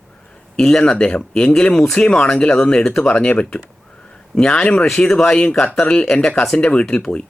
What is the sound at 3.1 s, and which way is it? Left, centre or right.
Speech, left.